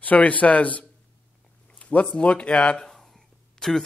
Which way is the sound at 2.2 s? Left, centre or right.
Left.